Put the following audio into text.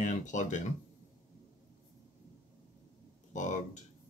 And plugged in. Plugged.